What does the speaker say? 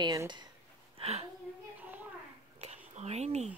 And good morning.